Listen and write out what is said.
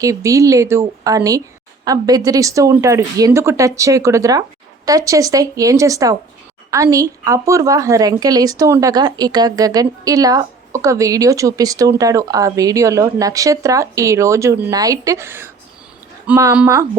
వీల్లేదు అని బెదిరిస్తూ ఉంటాడు. ఎందుకు టచ్ చేయకూడదురా, టచ్ చేస్తే ఏం చేస్తావు అని అపూర్వ రెంకెలేస్తూ ఉండగా ఇక గగన్ ఇలా ఒక వీడియో చూపిస్తూ ఉంటాడు. ఆ వీడియోలో నక్షత్ర ఈరోజు నైట్ మా అమ్మ.